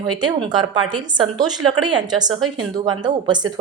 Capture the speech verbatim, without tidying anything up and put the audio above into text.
मोहिते, ओंकार पाटील, संतोष लकडे यांच्यासह हिंदू बांधव उपस्थित होते.